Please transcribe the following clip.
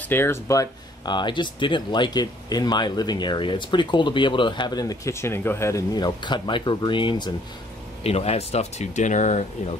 Upstairs, but I just didn't like it in my living area. It's pretty cool to be able to have it in the kitchen and go ahead and, you know, cut microgreens and, you know, add stuff to dinner, you know,